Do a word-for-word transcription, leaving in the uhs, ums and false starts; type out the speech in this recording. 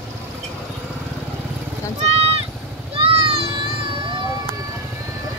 Sunset.